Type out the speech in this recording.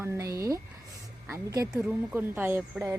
ఉన్నాయి, అందుకే తురుముకుంటా ఎప్పుడైనా.